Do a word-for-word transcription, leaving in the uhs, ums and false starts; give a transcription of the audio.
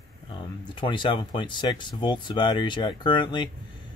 Um, the twenty-seven point six volts the batteries are at currently.